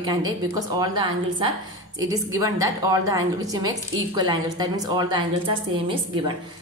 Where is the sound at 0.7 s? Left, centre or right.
Centre.